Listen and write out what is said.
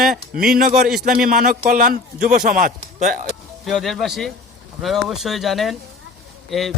মীরনগর ইসলামী মানব কল্যাণ যুব সমাজ। তো প্রিয় দেশবাসী, আপনারা অবশ্যই জানেন এই।